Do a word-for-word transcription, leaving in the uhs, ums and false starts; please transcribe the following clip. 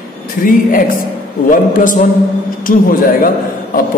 Three x one plus one two हो जाएगा।